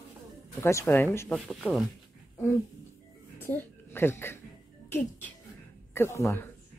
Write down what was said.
Bu kaç paraymış? Bak bakalım. 40. 40. 40 mı?